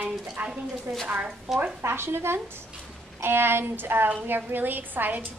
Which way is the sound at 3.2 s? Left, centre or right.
Right.